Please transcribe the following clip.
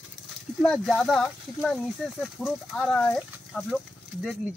कितना ज़्यादा, कितना नीचे से फ्रूट आ रहा है, आप लोग देख लीजिए।